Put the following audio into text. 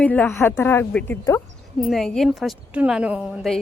ಇಲ್ಲ, ಆ ಥರ ಆಗಿಬಿಟ್ಟಿತ್ತು. ಏನು ಫಸ್ಟು ನಾನು ಒಂದು.